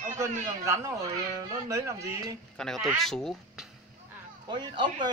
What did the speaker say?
Ông cân như thằng rắn rồi nó lấy làm gì? Con này có tôm sú. Có ít ốc đây.